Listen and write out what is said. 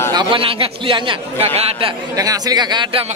Apa nang asliannya? Kagak ada. Yang asli kagak ada.